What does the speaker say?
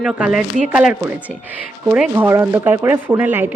Colour দিয়ে colour করেছে, করে ঘর অন্ধকার করে ফোনে লাইটের।